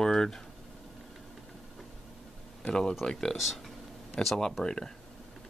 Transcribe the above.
It'll look like this. It's a lot brighter.